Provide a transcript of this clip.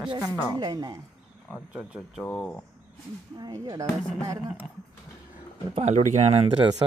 വിശക്കണ്ടോ? വിശക്കണില്ല എന്നെ. അച്ചോ. അയ്യോടാ, വിശന്നായിരുന്നു. പാൽ കുടിക്കാനാണ്, എന്ത് രസം.